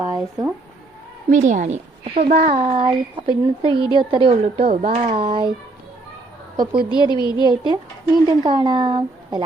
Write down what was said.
പായസവും ബിരിയാണിയും. അപ്പോൾ ബായ്. അപ്പോൾ ഇന്നത്തെ വീഡിയോ അത്രയേ ഉള്ളൂ കേട്ടോ. ബായ്. അപ്പോൾ പുതിയൊരു വീഡിയോ ആയിട്ട് വീണ്ടും കാണാം.